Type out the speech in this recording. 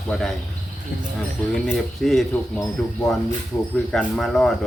บ่ได้ ฝืนเอฟซีทุกหม่องทุกบ่อน ยูทูบคือกันมารอ